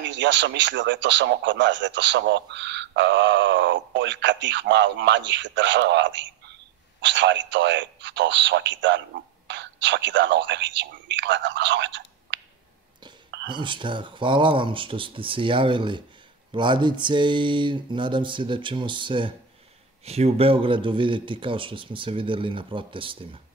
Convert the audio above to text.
Ja sam mislio da je to samo kod nas, da je to samo boljka tih manjih država, ali u stvari to svaki dan ovde vidim i gledam, razumete? Ništa, hvala vam što ste se javili, Vladice, i nadam se da ćemo se i u Beogradu videti kao što smo se videli na protestima.